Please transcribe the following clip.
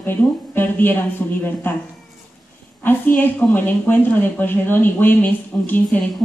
Perú perdieran su libertad. Así es como el encuentro de Pueyrredón y Güemes, un 15 de